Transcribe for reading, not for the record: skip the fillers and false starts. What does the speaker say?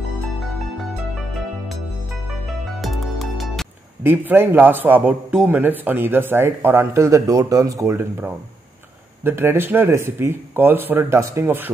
Deep frying lasts for about 2 minutes on either side or until the dough turns golden brown. The traditional recipe calls for a dusting of sugar.